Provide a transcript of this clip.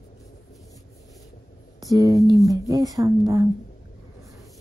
12目で3段。